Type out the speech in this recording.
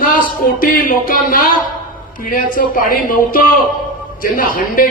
50 कोटी लोकांना पिण्याचं पाणी नव्हतं, ज्यांना हंडे.